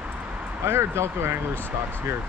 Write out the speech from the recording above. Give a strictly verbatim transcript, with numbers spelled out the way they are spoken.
I heard Delco Anglers stocks here.